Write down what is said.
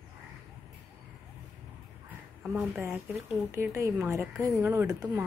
അമ്മ ബാക്കിൽ കൂട്ടിയിട്ട് ഈ മരക്ക് നിങ്ങൾ എടുത്ത്.